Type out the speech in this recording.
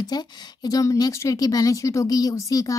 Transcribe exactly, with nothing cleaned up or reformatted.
है। ये जो हम नेक्स्ट ईयर की बैलेंस शीट होगी, ये उसी का।